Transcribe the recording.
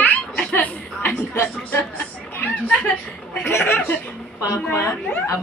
Papa.